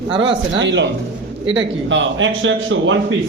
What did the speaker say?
আরো আছে না? এই লন। এটা কি? হ্যাঁ, 100 100 ওয়ান পিস।